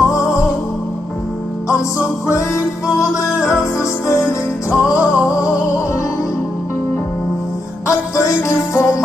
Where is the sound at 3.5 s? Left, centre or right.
Left.